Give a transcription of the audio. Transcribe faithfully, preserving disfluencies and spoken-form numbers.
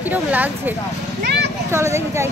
কিরকম লাগছে, চলো দেখি যাই।